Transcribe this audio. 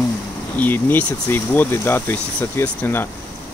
и месяцы, и годы, да, то есть, соответственно,